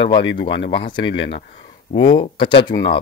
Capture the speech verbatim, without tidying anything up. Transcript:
वाली दुकानें, वहाँ से नहीं लेना, वो कच्चा चूना।